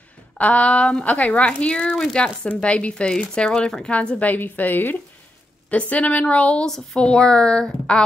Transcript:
Okay, right here we've got some baby food, several different kinds of baby food. The cinnamon rolls for